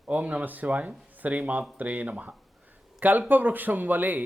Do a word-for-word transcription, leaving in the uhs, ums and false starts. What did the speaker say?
ఓం నమ శివాయ, శ్రీమాత్రే నమః. కల్పవృక్షం వలె.